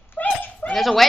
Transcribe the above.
There's a wedge.